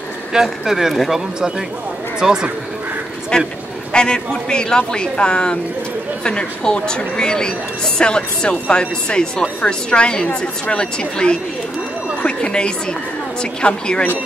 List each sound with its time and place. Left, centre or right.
0.3 s speech: centre
2.1 s speech: centre
3.3 s a woman's voice: centre